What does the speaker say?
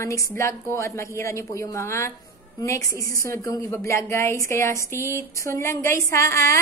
Next vlog ko at makikita niyo po yung mga next isusunod kong iba-vlog, guys. Kaya stay tuned lang, guys, ha.